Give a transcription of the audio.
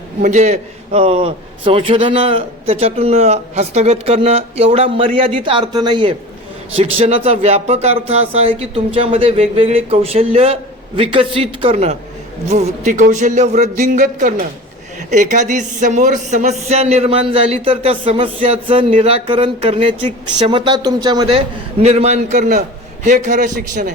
म्हणजे संशोधनं त्याच्यातून हस्तगत करणं एवढा मर्यादित अर्थ नाही आहे. शिक्षणाचा व्यापक अर्थ असा आहे की तुमच्यामध्ये वेगवेगळे कौशल्य विकसित करणं, ती कौशल्य वृद्धिंगत करणं. एखादी समोर समस्या निर्माण झाली तर त्या समस्याचं निराकरण करण्याची क्षमता तुमच्यामध्ये निर्माण करणं हे खरं शिक्षण आहे.